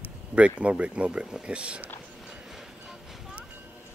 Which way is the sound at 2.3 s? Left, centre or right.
Centre.